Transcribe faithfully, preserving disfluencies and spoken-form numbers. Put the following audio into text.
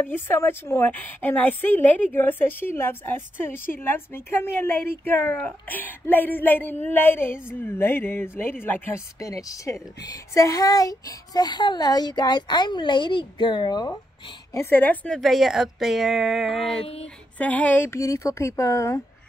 You so much more. And I see Lady Girl says she loves us too. She loves me. Come here, Lady Girl. Ladies, ladies, ladies, ladies, ladies like her spinach too. Say hi. Say hello, you guys. I'm Lady Girl. And so that's Nevaeh up there. Hi. Say hey, beautiful people.